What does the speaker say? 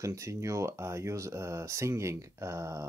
Continue singing.